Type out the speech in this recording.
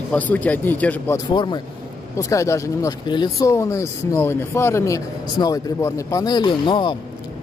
По сути, одни и те же платформы, пускай даже немножко перелицованные, с новыми фарами, с новой приборной панелью, но